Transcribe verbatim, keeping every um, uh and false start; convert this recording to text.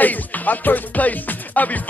I first place every.